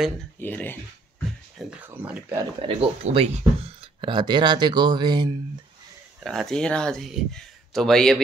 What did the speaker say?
ये रे देखो हमारे प्यारे प्यारे गोपू भाई, राधे राधे गोविंद, राधे राधे। तो भाई अभी।